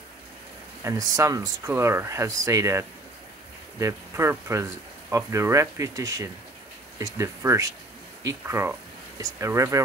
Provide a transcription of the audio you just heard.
And some scholars have said that the purpose of the repetition is the first, Iqra is a